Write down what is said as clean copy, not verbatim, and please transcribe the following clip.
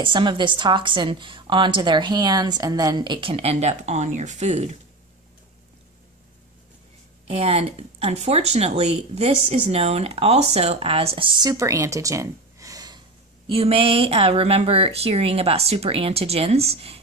Some of this toxin onto their hands, and then it can end up on your food. And unfortunately, this is known also as a superantigen. You may remember hearing about superantigens.